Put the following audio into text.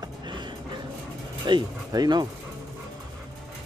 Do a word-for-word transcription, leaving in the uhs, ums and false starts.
Ey, ahí no.